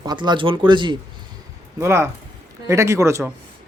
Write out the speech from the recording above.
পাতলা ঝোল করেছি। দোলা, এটা কি করেছো?